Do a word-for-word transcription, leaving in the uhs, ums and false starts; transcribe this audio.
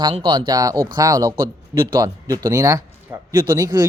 ครั้งก่อนจะอบข้าวเรากดหยุดก่อนหยุดตัวนี้นะ ครับ หยุดตัวนี้คือ